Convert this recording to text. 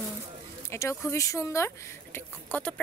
এটাও খুবই সুন্দর। এটা কত?